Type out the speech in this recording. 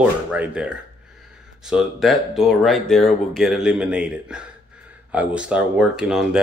Right there. So that door right there will get eliminated. I will start working on that.